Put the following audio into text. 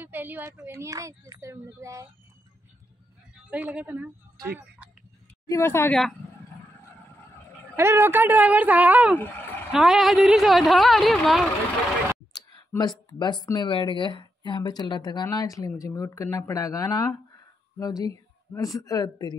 पहली बार पहनी है ना, इसलिए शर्म लग रहा है। सही लगा था ना? ठीक। जी बस आ गया। अरे रोका ड्राइवर साहब, हाँ यार दूरी से था। अरे वाह, मस्त बस में बैठ गए। यहाँ पे चल रहा था गाना, इसलिए मुझे म्यूट करना पड़ा गाना। लो जी बस तेरी।